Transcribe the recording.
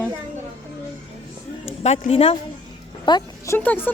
Bak Lina. Bak şunu taksana.